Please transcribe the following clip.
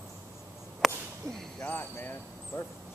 Shot, man. Perfect.